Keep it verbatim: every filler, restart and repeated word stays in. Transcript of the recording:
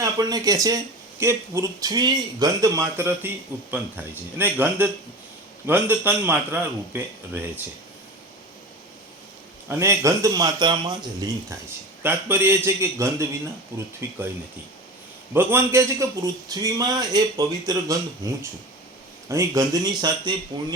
આપણને કહે છે કે પૃથ્વી ગંધ માત્રથી ઉત્પન્ન થાય છે અને ગંધ ગંધ તન માત્રા રૂપે રહે છે અને ગંધ માત્રામાં જ લીન થાય છે. તાત્પર્ય એ છે કે ગંધ વિના પૃથ્વી કંઈ નથી. ભગવાન કહે છે કે પૃથ્વીમાં એ પવિત્ર ગંધ હું છું. અહીં ગંધની સાથે પુણ્ય.